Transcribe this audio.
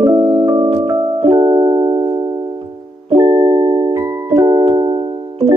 (no speech)